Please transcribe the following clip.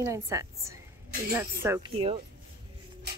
99 cents. Isn't that so cute?